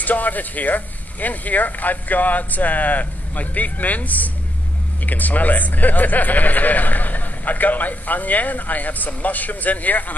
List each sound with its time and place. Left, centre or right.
0.0 s speech: left